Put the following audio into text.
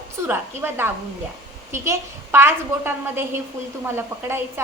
चुरा किंवा दाबून द्या. ठीक आहे. 5 बोटांमध्ये हे फूल तुम्हाला पकडायचं.